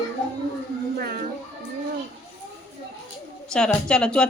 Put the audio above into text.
સરસ. ચલો.